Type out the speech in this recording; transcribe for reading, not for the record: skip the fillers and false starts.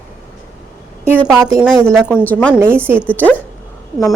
இது பார்த்திங்கன்னா இதில் கொஞ்சமாக நெய் சேர்த்துட்டு நம்ம